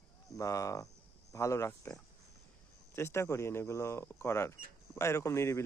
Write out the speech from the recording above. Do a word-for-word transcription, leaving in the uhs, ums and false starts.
বা ভালো রাখতে। চেষ্টা করি এগুলো করার, বা এরকম নিরিবিলি।